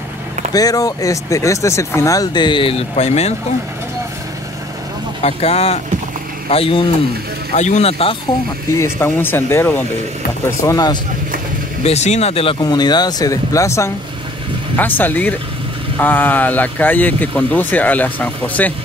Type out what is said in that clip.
Pero este es el final del pavimento. Acá hay un atajo, aquí está un sendero donde las personas vecinas de la comunidad se desplazan a salir a la calle que conduce a la San José.